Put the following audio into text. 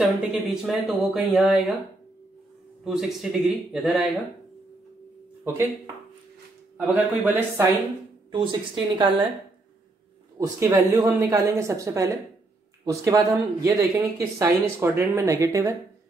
270 के बीच में है तो वो कहीं यहाँ आएगा, 260 डिग्री इधर आएगा। ओके, अब अगर कोई बोले साइन 260 निकालना है, उसकी वैल्यू हम निकालेंगे सबसे पहले। उसके बाद हम ये देखेंगे कि साइन इस क्वाड्रेंट में नेगेटिव है।